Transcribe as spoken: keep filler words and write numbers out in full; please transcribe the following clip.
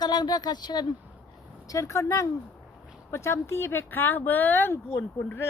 กำลังเด้อค่ะเชิญ เชิญเขานั่ง ประจำที่เพคะเบิ้งปุ่นปุ่นเรือ